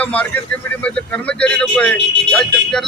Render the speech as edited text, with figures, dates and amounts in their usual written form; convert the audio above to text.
Market कमिटीमधले कर्मचारी नको आहे. या शेतकऱ्याला.